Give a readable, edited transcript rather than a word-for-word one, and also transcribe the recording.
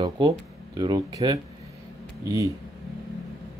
하고 또 이렇게 2.